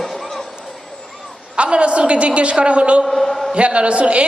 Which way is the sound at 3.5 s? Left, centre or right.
Right.